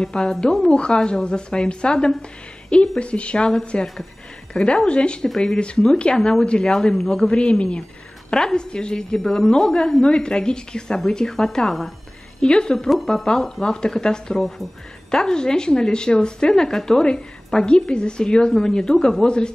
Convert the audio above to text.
По дому, ухаживала за своим садом и посещала церковь. Когда у женщины появились внуки, она уделяла им много времени. Радости в жизни было много, но и трагических событий хватало. Ее супруг попал в автокатастрофу. Также женщина лишилась сына, который погиб из-за серьезного недуга в возрасте.